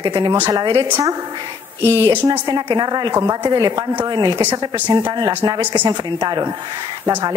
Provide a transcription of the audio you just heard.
Que tenemos a la derecha, y es una escena que narra el combate de Lepanto en el que se representan las naves que se enfrentaron, las